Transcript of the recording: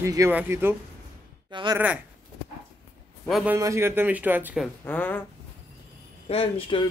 ठीक है, बाकी तो क्या कर रहा है? बहुत बदमाशी करता है मिष्टू आजकल। हाँ क्या मिष्टू अभी।